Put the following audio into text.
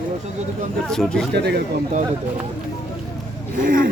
ছোট। 20 টাকা কম তাও দিতে পারবো।